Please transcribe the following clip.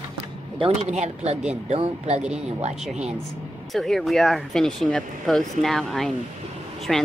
Don't even have it plugged in. Don't plug it in and watch your hands. So here we are finishing up the post. Now I'm